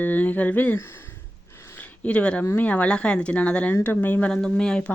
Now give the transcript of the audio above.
நிகழ்வில் இருவரும் உண்மையாக அழகாக இருந்துச்சு. நான் அதில் நின்று மெய் மறந்து உண்மையாக.